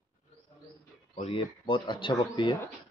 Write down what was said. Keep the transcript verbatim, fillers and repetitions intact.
और ये बहुत अच्छा पप्पी है।